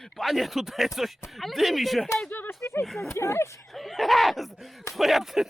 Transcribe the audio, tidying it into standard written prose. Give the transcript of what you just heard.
Panie, tutaj coś dymi się. Twoja ty.